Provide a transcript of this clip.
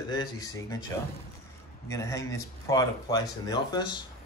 There's his signature. I'm going to hang this pride of place in the office.